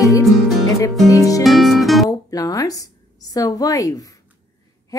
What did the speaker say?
Adaptations, how plants survive.